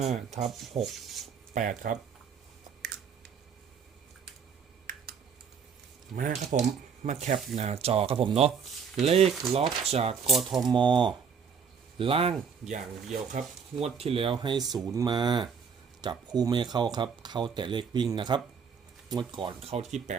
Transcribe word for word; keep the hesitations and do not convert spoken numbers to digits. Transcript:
ทับหกแปดครับ มาครับผมมาแคปหน้าจอครับผมเนาะเลขล็อกจากกทม ล่างอย่างเดียวครับ งวดที่แล้วให้ศูนย์มา จับคู่ไม่เข้าครับ เข้าแต่เลขวิ่งนะครับ งวดก่อนเข้าที่แปด